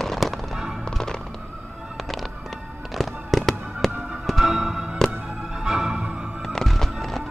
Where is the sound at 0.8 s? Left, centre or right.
Centre.